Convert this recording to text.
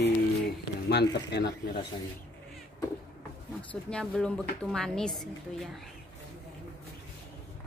Yang mantap enaknya rasanya. Maksudnya belum begitu manis gitu ya.